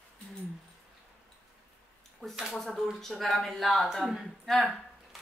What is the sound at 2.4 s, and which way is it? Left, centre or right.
Speech, centre.